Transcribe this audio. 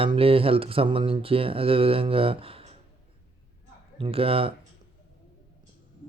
Family హెల్త్కి సంబంధించి, అదేవిధంగా ఇంకా.